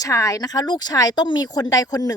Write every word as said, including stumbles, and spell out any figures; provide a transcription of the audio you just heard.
ชายนะคะ ลูกชายต้องมีคนใดคนหนึ่ง